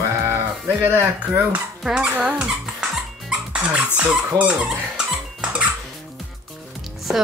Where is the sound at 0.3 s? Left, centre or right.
Right.